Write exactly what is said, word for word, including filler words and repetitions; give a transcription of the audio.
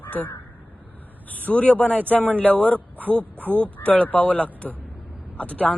लागतं. सूर्य बनायचं आहे म्हणल्यावर खूप खूप तळपावं लागतं. आता त्या.